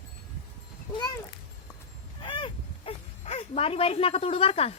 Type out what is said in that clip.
बारीक बारीक नका तोडू बर का.